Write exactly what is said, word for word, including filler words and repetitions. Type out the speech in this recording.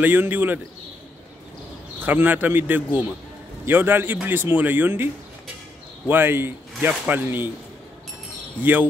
Yondiwu la de, xam naa tamit déggoo ma. Yow daal Iblis moo la yondi, waaye jàppal ni yow.